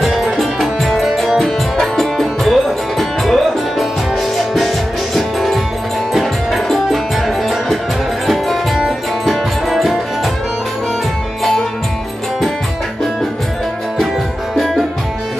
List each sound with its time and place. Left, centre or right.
0.0 s music: centre
8.3 s music: centre
14.6 s music: centre